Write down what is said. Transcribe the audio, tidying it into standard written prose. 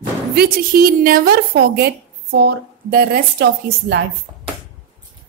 Which he never forget for the rest of his life.